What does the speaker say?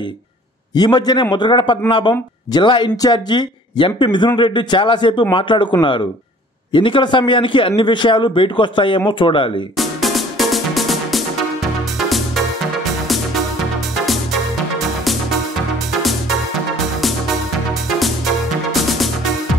ఈ మధ్యనే ముద్రగడ పద్మనాభం, జిల్లా ఇన్ఛార్జి ఎంపీ మిథున్ రెడ్డి చాలాసేపు మాట్లాడుకున్నారు. ఎన్నికల సమయానికి అన్ని విషయాలు బయటకొస్తాయేమో చూడాలి.